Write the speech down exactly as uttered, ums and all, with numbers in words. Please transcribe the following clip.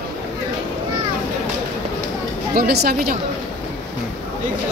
Got the sabi.